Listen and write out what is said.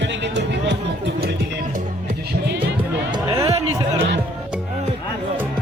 কিন্তু বিপদ মুক্ত করে দিলেন একজন সতীর্থ খেলোয়াড়। নিচে।